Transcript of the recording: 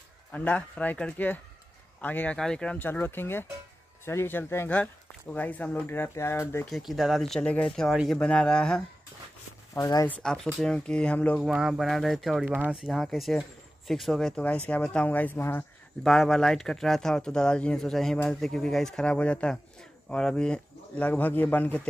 अंडा फ्राई करके आगे का कार्यक्रम चालू रखेंगे। चलिए चलते हैं घर। तो गाइस हम लोग डेरा पे आए और देखे कि दादाजी चले गए थे और ये बना रहा है। और गाइस आप सोच रहे हो कि हम लोग वहाँ बना रहे थे और वहाँ से यहाँ कैसे फिक्स हो गए। तो गाइस क्या बताऊँ गाइस, वहाँ बार बार लाइट कट रहा था और तो दादाजी ने सोचा यहीं बना देते क्योंकि गाइस ख़राब हो जाता। और अभी लगभग ये बन के।